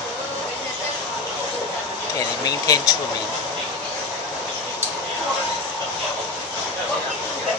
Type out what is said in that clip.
给你明天出名。